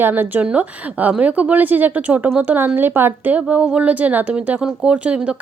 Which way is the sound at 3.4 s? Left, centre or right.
Centre.